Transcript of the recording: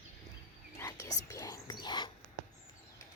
Jak jest pięknie.